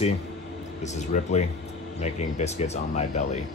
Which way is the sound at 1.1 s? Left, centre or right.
Left.